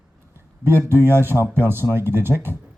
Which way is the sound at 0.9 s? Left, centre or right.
Right.